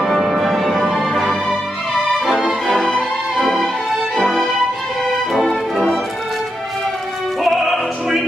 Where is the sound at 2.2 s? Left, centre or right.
Centre.